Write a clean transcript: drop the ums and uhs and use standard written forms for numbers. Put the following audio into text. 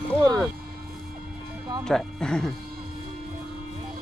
Cioè.